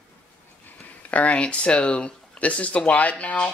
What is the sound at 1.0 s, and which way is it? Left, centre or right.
Speech, left.